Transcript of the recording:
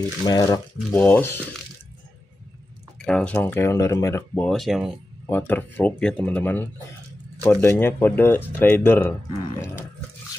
Merek Bosch, kalsong keong dari merek Bosch yang waterproof ya teman-teman. Kodenya kode trader ya.